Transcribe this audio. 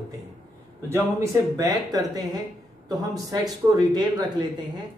होते हैं। तो जब हम इसे बैक करते हैं तो हम सेक्स को रिटेन रख लेते हैं।